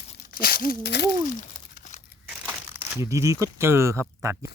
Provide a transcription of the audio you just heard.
โอ้โห อยู่ดีๆก็เจอครับตัด